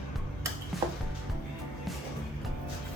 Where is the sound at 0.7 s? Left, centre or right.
Centre.